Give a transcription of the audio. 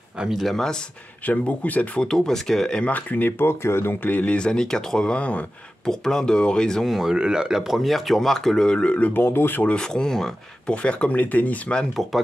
Ami de la masse. J'aime beaucoup cette photo parce qu'elle marque une époque, donc les années 80, pour plein de raisons. La première, tu remarques le bandeau sur le front pour faire comme les tennisman, pour pas